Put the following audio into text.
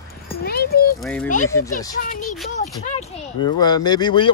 Maybe we can just... Need more turtles. Well, maybe we.